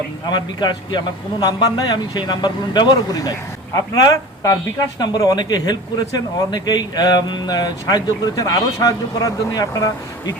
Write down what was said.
আমার বিকাশ কি আমার কোনো নাম্বার নাই, আমি সেই নাম্বারগুলো ব্যবহারও করি নাই। আপনারা তার বিকাশ নাম্বারে অনেকে হেল্প করেছেন, অনেকেই সাহায্য করেছেন। আরও সাহায্য করার জন্য আপনারা।